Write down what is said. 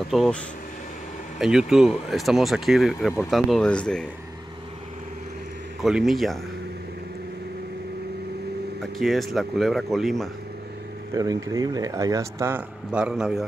A todos en YouTube, estamos aquí reportando desde Colimilla. Aquí es la Culebra Colima, pero increíble, allá está Barra Navidad.